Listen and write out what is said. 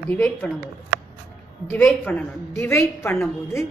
Divide பண்ணும்போது, divide பண்ணணும். Divide பண்ணும்போது.